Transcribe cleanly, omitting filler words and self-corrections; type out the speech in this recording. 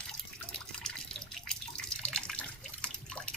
(no speech)